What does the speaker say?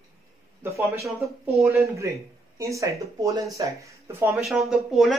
The formation of the pollen grain inside the pollen sac. The formation of the pollen.